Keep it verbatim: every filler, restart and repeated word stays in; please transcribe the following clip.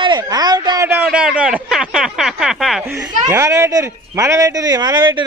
Out out out out out. మన పెట్టు, మన పెట్టు, మన పెట్టు.